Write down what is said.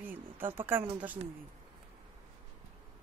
Видно. Там по камерам даже не видно.